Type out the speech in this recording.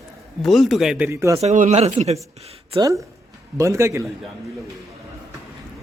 बोल तू काहीतरी, तू असं बोलणारच नाहीस. चल, बंद का केला? जान्हवीला बोल.